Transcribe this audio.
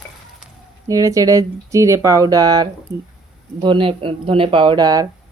নেড়ে চেড়ে জিরে পাউডার, ধনে ধনে পাউডার।